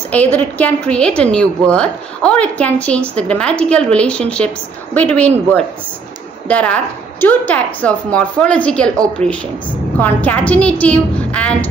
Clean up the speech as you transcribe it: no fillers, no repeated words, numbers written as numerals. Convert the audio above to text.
Either it can create a new word or it can change the grammatical relationships between words. There are two types of morphological operations, concatenative and